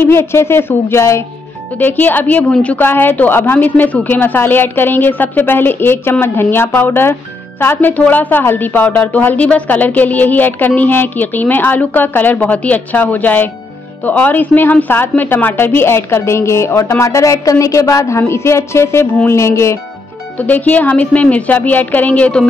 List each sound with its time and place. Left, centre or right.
0.0 s speech: left
1.8 s a woman's voice: left
2.8 s a woman's voice: left
20.3 s a woman's voice: left